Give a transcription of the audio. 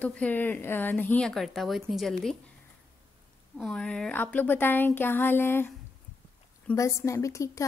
तो फिर नहीं अकड़ता वो इतनी जल्दी। और आप लोग बताएं क्या हाल है? बस मैं भी ठीक ठाक।